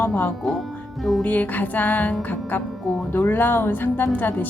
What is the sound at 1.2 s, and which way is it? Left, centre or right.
A woman's voice, left.